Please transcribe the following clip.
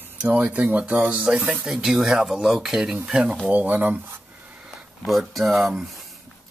The only thing with those is I think they do have a locating pinhole in them, but